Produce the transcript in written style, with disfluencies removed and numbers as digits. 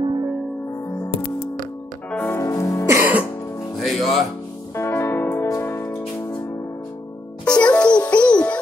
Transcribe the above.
Here you are. Chucky B.